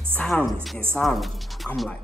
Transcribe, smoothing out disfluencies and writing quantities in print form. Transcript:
Sirens and sirens. I'm like,